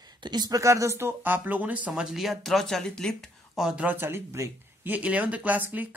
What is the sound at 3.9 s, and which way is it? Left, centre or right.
Speech, right.